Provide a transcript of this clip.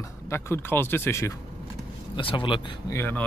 That could cause this issue. Let's have a look. Yeah, no,